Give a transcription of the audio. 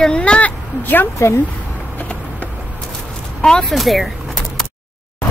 You're not jumping off of there.